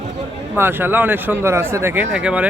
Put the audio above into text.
মাশাআল্লাহ অনেক সুন্দর আছে দেখেন একেবারে।